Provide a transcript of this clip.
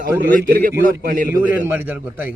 ಅವ್ರ ರೈತರಿಗೆ ಕೂಡ ಪಾಣಿಯಲ್ಲಿ ಇವ್ರು ಏನು ಮಾಡಿದ್ದಾರೆ ಗೊತ್ತಾ? ಈಗ?